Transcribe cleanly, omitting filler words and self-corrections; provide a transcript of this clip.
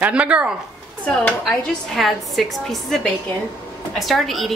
That's my girl. So I just had 6 pieces of bacon. I started eating.